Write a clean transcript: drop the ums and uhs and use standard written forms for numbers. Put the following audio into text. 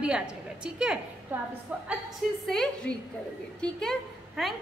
भी आ जाएगा, ठीक है। तो आप इसको अच्छे से रीड करोगे, ठीक है। Thank.